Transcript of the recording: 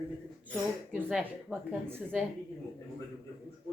Çok güzel. Bakın size.